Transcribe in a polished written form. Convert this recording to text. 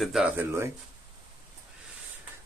Intentar hacerlo, ¿eh?